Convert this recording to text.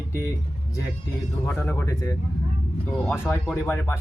যে একটি দুর্ঘটনা ঘটেছে, তো অসহায় পরিবারের পাশে।